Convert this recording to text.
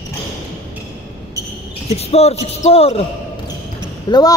6-4, 6-4. Dalawa.